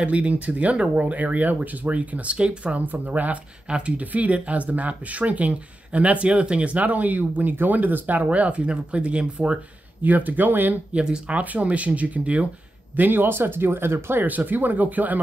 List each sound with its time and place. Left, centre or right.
0.0 s speech: right
10.0 s speech: right
10.9 s speech: right
12.9 s speech: right
14.2 s speech: right